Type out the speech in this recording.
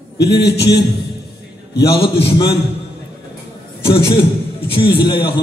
Bilirik ki, yağı düşmən kökü 200 ilə yaxın.